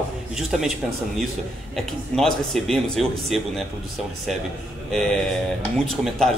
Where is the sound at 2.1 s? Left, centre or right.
Centre.